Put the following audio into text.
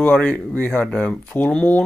February we had a full moon.